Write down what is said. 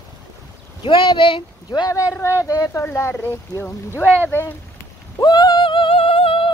Llueve, llueve, ruede por la región, llueve.